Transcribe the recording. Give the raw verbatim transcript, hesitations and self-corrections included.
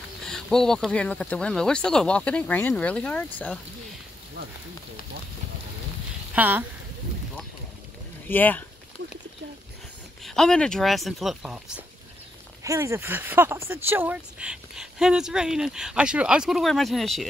We'll walk over here and look at the windmill. We're still gonna walk. It ain't raining really hard, so. Huh? Yeah. Look at the ducks. I'm in a dress and flip-flops. Haley's in flip-flops and shorts. And it's raining. I should. I was gonna wear my tennis shoes.